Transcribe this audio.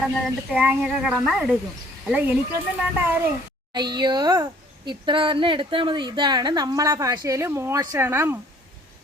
രണ്ട് തേങ്ങയൊക്കെ കിടന്നാ എടുക്കും. അല്ല, എനിക്കൊന്നും വേണ്ട ആരേ. അയ്യോ, ഇത്ര തന്നെ എടുത്താൽ മതി. ഇതാണ് നമ്മളെ ഭാഷയിൽ മോഷണം.